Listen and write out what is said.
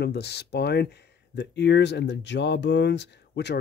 Of the spine, the ears, and the jawbones, which are